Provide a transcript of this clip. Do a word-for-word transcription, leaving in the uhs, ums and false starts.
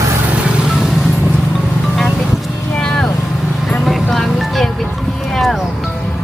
พาไปเที่ยวพามังกรมิเกลไปเที่ยว